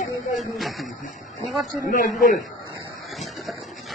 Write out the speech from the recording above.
ഇനി കുറച്ച്.